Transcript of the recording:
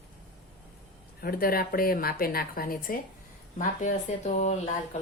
હળદર આપણે માપે નાખવાની છે. માપે હશે તો લાલ કલર.